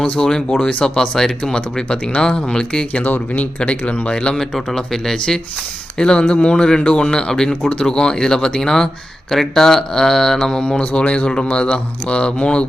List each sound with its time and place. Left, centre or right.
0.0 s speech: left
0.7 s speech: left
1.1 s speech: left
3.0 s speech: left
3.6 s speech: left; by 10.6 s centre
10.6 s speech: left